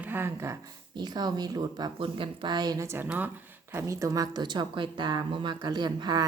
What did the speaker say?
ทางกะมีเข้ามีหลุดปะปนกันไปนะจ๊ะเนาะถ้ามีตัวมักตัวชอบค่อยตามบ่มักก็เลื่อนผ่าน